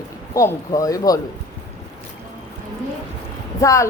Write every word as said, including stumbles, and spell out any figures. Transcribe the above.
কম খাওয়াই ভালো। ঝাল।